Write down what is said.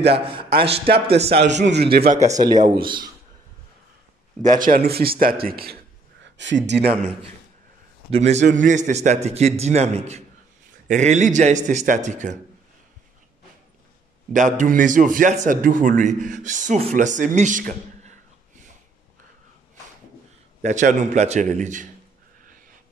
Dar așteaptă să ajungi undeva ca să le auzi. De aceea nu fi static, fi dinamic. Dumnezeu nu este static, e dinamic. Religia este statică. Dar Dumnezeu, viața Duhului, suflă, se mișcă. De aceea nu-mi place religie.